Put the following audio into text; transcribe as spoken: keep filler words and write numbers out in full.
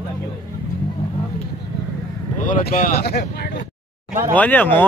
મોજે.